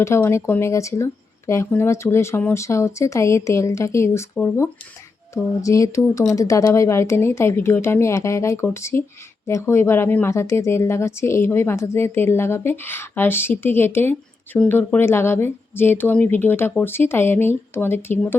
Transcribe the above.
ওটা অনেক কমে গেছিলো। তো এখন আবার চুলের সমস্যা হচ্ছে, তাই এই তেলটাকে ইউজ করব। তো যেহেতু তোমাদের দাদাভাই বাড়িতে নেই, তাই ভিডিওটা আমি একা একাই করছি। দেখো এবার আমি মাথাতে তেল লাগাচ্ছি, এইভাবে মাথাতে তেল লাগাবে আর সিঁথি কেটে সুন্দর করে লাগাবে। যেহেতু আমি ভিডিওটা করছি তাই আমি তোমাদের ঠিকমতো।